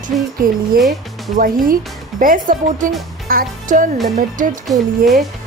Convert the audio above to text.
के लिए, वही best supporting actor limited के लिए।